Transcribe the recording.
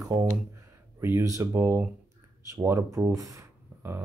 Reusable, it's waterproof.